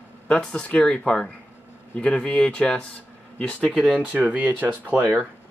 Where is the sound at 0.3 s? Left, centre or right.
Centre.